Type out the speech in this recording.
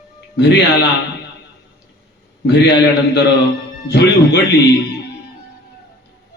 घरी आला. घरी आल्यानंतर झोळी उघडली.